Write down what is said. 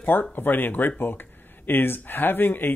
Part of writing a great book is having a